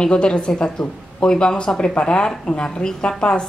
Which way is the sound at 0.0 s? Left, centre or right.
Left.